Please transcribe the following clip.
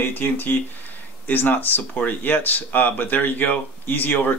AT&T is not supported yet, but there you go. Easy over.